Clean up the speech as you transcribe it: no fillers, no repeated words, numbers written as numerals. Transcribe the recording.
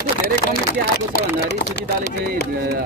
धेरै कमेन्ट के आएको छ भन्दाखेरि सुजिताले चाहिँ।